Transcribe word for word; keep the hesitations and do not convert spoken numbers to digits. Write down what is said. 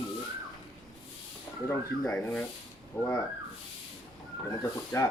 หมู ไม่ต้องชิ้นใหญ่นะนะเพราะว่า เดี๋ยวมันจะสุกยาก